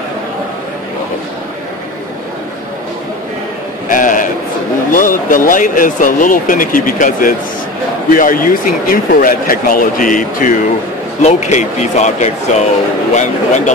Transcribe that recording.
The light is a little finicky because we are using infrared technology to locate these objects. So when the